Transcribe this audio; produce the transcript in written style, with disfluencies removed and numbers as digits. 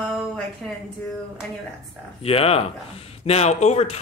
I couldn't do any of that stuff. Yeah. Now, over